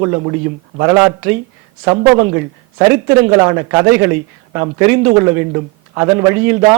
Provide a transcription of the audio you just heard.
கொள்ள முடியும். வரலாற்றை, சம்பவங்கள், சரித்திரங்களான கதைகளை நாம் தெரிந்து கொள்ள வேண்டும். அதன் வழியில்தான்.